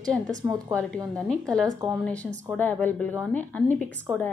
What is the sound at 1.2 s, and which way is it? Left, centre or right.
A woman's voice, centre.